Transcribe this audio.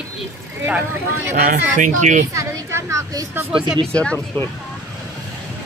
Thank you. 150 там стоит.